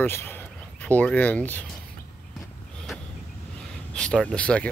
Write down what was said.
First pour ends. Starting the second.